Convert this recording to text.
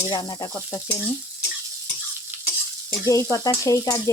এই রান্নাটা করতেছি আমি। যেই কথা সেই কাজ।